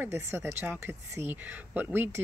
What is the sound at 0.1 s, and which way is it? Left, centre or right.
Speech, right.